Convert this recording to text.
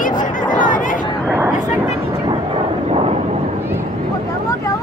से नजर आ रहे हैं। ऐसा नीचे।